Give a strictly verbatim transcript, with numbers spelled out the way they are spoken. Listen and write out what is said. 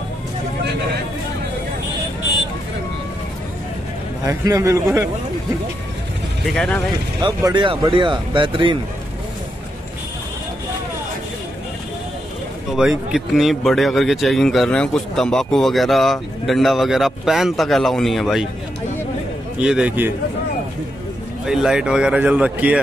भाई ने बिल्कुल ठीक है ना भाई, अब बढ़िया बढ़िया बेहतरीन। तो भाई कितनी बढ़िया करके चेकिंग कर रहे हैं, कुछ तंबाकू वगैरह डंडा वगैरह पेन तक अलाउ नहीं है भाई। ये देखिए भाई लाइट वगैरह जल रखी है।